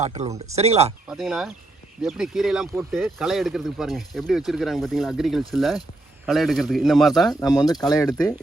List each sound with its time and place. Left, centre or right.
0.0 s speech: centre
1.0 s speech: centre
7.5 s speech: centre